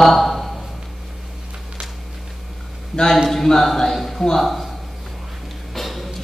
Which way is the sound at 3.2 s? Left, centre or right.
Centre.